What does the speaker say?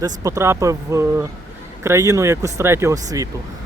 Десь потрапив в країну якусь третього світу.